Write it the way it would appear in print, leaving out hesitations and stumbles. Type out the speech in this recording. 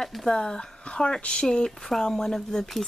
The heart shape from one of the pieces.